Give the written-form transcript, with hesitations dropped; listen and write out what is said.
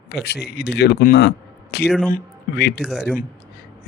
പക്ഷേ ഇത് കേൾക്കുന്ന കിരണും വീട്ടുകാരും.